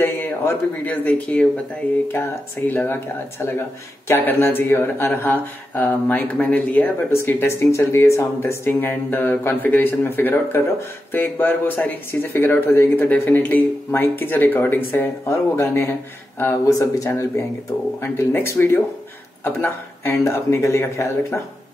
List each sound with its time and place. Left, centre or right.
0.0 s speech: left
2.7 s speech: left
16.6 s speech: left